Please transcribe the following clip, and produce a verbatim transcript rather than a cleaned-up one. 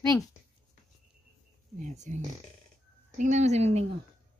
Ming. Ayan, si Ming. Tingnan mo si Ming Ming, oh.